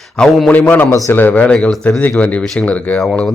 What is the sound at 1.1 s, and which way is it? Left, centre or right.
Speech, left.